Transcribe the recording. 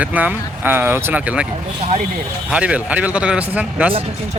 Vietnam হচ্ছে নারকেল নাকি? হাড়িবেল। হাড়িবেল কত করে বেচতেছেন গাছ?